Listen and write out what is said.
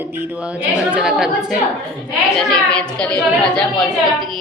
দিয়ে দেওয়া হচ্ছে, বাচ্চারা খাচ্ছে। এটা সেই পেঁয়াজ কালি ভাজা, গল্প করতে গিয়ে।